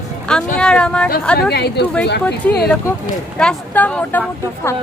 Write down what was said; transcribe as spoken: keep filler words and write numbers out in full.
আমি আর আমার আদর একটু ওয়েট করছি। এরকম রাস্তা মোটামুটি ফাঁকা।